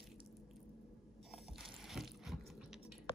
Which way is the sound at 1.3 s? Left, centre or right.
Centre.